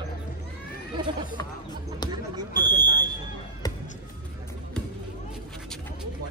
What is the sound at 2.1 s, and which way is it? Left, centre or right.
Smoke detector, centre.